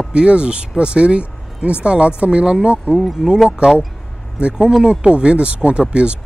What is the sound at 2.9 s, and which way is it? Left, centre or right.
Speech, centre.